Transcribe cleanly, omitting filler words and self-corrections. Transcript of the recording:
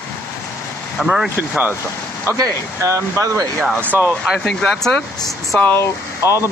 American culture. Okay, by the way, yeah, so I think that's it. So all the